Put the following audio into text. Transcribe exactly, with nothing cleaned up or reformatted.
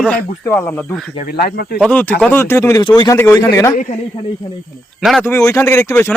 আমি বুঝতে পারলাম না দূর থেকে, আমি লাইট মারতে। কত দূর থেকে, কত দূর থেকে তুমি দেখেছো? ওইখান থেকে, ওইখান থেকে না? এখানে, এখানে, এখানে, এখানে। না না, তুমি ওইখান থেকে দেখতে পেয়েছো না?